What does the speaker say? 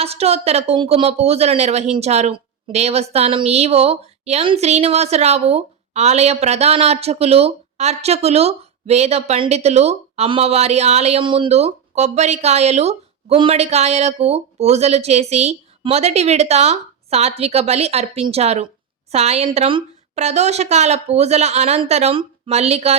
అష్టోత్తర కుంకుమ పూజలు నిర్వహించారు. దేవస్థానం ఈవో ఎం శ్రీనివాసరావు, ఆలయ ప్రధానార్చకులు, అర్చకులు, వేద పండితులు అమ్మవారి ఆలయం ముందు కొబ్బరికాయలు, గుమ్మడికాయలకు పూజలు చేసి మొదటి విడత సాత్విక బలి అర్పించారు. సాయంత్రం ప్రదోషకాల పూజల అనంతరం మల్లికా.